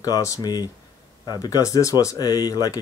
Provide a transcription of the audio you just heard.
Cost me, because this was a